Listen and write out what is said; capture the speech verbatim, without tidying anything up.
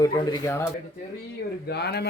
ഇട്ടുകൊണ്ടിരിക്കുകയാണ്. ചെറിയൊരു ഗാനം.